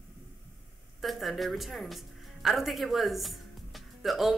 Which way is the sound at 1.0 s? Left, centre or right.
Centre.